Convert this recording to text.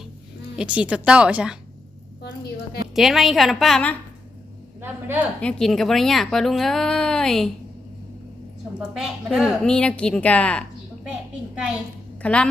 เฮ็ดสีโต้ๆจ้ะ เจนมากินข้าวนำป้ามา เริ่มมาเด้อ แนวกินก็บ่ได้ยากป้าลุงเอ้ย สมปะแปะมา เพิ่น เด้อ มีแนวกินกะ ปะแปะปิ้งไก่ ขะลำ